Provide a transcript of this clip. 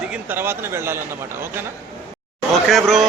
దిగిన తర్వాతనే వెళ్ళాలన్నమాట. ఓకేనా? Okay bro.